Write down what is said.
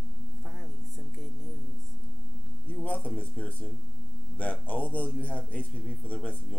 Finally, some good news. You're welcome, Ms. Pearson. That although you have HPV for the rest of your